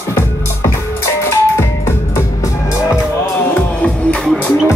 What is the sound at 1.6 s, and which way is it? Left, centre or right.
Music, left.